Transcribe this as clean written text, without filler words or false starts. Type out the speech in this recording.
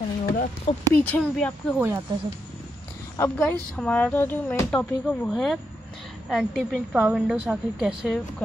नहीं हो रहा, और पीछे में भी आपके हो जाता है सब। अब गाइस हमारा जो मेन टॉपिक है वो है anti pinch power Windows आखिर कैसे।